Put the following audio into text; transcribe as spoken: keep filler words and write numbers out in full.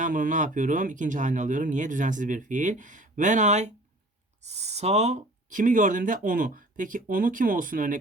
Ben bunu ne yapıyorum? İkinci halini alıyorum. Niye? Düzensiz bir fiil. When I saw, kimi gördüğümde onu. Peki onu kim olsun örnek?